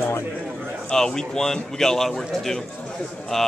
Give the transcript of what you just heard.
Week one, we got a lot of work to do.